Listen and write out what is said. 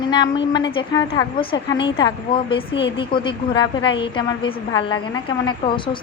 না, আমি মানে যেখানে থাকবো সেখানেই থাকবো, বেশি এদিক ওদিক ঘোরাফেরা এইটা আমার বেশ ভাল লাগে না, কেমন একটা অস্বস্তি।